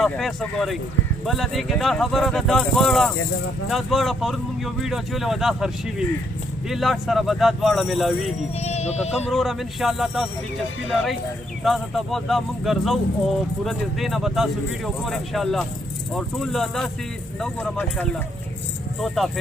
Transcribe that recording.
فیس وګورئ. بله دې کې دا خبره ده، دا دواړه پرون مونږ یو ویډیو اچولې وه، دا خرڅ شوي دي. دې لاټ سره به دا دواړه ملاویږي. نو که کوم وروره هم انشاءالله تاسو دلچسپي لرئ، تاسو ته به دا مونږ ګرځو او پوره نږدې نه به تاسو ویډیو ګورئ انشاءالله. او ټول داسې دا وګوره ماشاءالله طوطا.